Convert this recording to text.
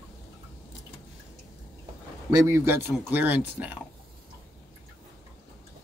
Maybe you've got some clearance now.